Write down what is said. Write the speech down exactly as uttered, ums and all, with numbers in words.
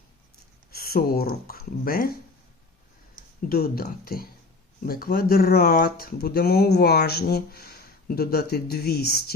сорок b додати b квадрат, будемо уважні, додати двісті.